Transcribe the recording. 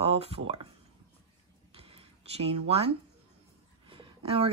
All 4. Chain 1, and we're